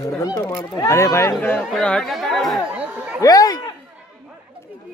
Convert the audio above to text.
अरे भाई, हट.